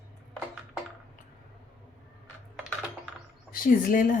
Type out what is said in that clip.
शिजलेलं.